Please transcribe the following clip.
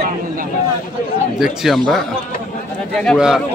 দেখছি আমরা পুরা।